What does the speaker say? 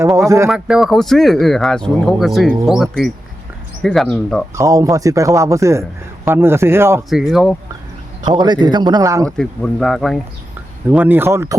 ว่าซื้อ เขาบ่มักแต่ว่าเขาซื้อ เออ 50 เขาก็ซื้อ เขาก็ถืกคือกันดอก เขาเอาพ่อสิทธิ์ไปเขาว่าบ่ซื้อ วันมือก็ซื้อคือเขา ซื้อเขา เขาก็เลยถืกทั้งบนทั้งล่าง เขาถืกบนล่าง ถึงวันนี้เขา